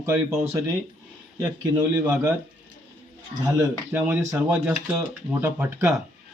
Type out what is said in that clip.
अवकाळी पावसाने या किन्हवली भागात झालं, त्यामध्ये सर्वात जास्त मोठा फटका.